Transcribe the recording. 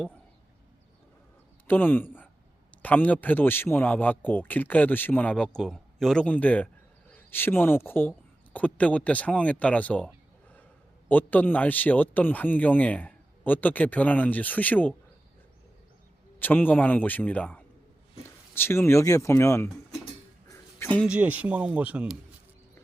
또는 담 옆에도 심어놔 봤고 길가에도 심어놔 봤고 여러 군데 심어놓고 그때그때 상황에 따라서 어떤 날씨에 어떤 환경에 어떻게 변하는지 수시로 점검하는 곳입니다. 지금 여기에 보면 평지에 심어놓은 것은